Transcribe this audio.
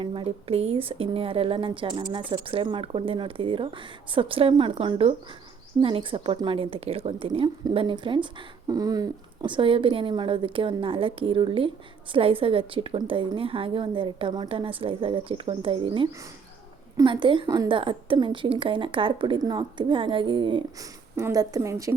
ಮಾಡಿ ಪ್ಲೀಸ್. ಇನ್ನೂ ಯಾರೆಲ್ಲ ನನ್ನ ಚಾನಲ್ನ ಸಬ್ಸ್ಕ್ರೈಬ್ ಮಾಡ್ಕೊಂಡೆ ನೋಡ್ತಿದ್ದೀರೋ, ಸಬ್ಸ್ಕ್ರೈಬ್ ಮಾಡಿಕೊಂಡು ನನಗೆ ಸಪೋರ್ಟ್ ಮಾಡಿ ಅಂತ ಕೇಳ್ಕೊತೀನಿ. ಬನ್ನಿ ಫ್ರೆಂಡ್ಸ್, ಸೋಯಾ ಬಿರಿಯಾನಿ ಮಾಡೋದಕ್ಕೆ ಒಂದು 4 ಈರುಳ್ಳಿ ಸ್ಲೈಸಾಗಿ ಹಚ್ಚಿಟ್ಕೊತಾ ಇದ್ದೀನಿ. ಹಾಗೆ ಒಂದೆರಡು ಟೊಮೊಟೊನ ಸ್ಲೈಸಾಗಿ ಹಚ್ಚಿಟ್ಕೊತಾ ಇದ್ದೀನಿ. ಮತ್ತು ಒಂದು 10 ಮೆಣಸಿನ್ಕಾಯಿನ ಖಾರ ಪುಡಿನೂ ಹಾಕ್ತೀವಿ, ಹಾಗಾಗಿ ಒಂದು 10 ಮೆಣಸಿನ್ಕಾಯಿ.